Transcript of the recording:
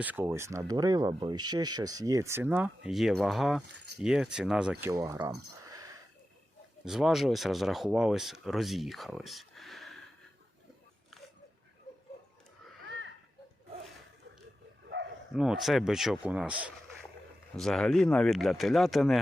Когось надурив або ще щось. Є ціна, є вага, є ціна за кілограм. Зважились, розрахувались, роз'їхались. Ну, цей бичок у нас взагалі навіть для телятини.